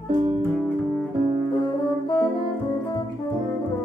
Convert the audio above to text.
(no speech)